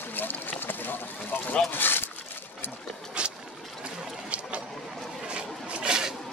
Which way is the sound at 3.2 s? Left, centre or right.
Right.